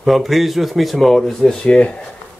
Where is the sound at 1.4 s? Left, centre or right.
Centre.